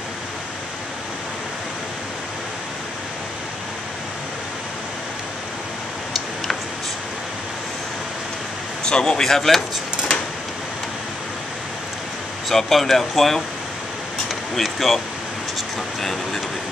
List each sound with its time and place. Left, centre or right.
8.8 s speech: centre
9.2 s speech: centre
12.4 s speech: centre
14.5 s speech: centre
16.0 s vehicle: centre